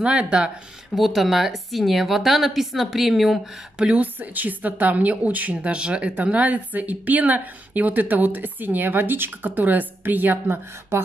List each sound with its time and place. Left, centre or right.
0.0 s speech: right
0.9 s a woman's voice: centre
3.7 s speech: centre
4.0 s speech: right
10.9 s a sound: right